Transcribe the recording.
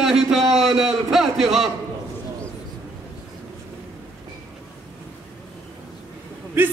Teala el-Fatiha.